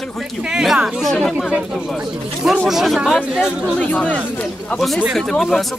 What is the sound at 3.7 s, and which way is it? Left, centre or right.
Speech, centre.